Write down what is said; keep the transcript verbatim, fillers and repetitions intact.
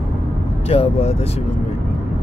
क्या बात है शिवम भाई।